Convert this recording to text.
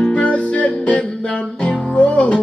Person in the mirror.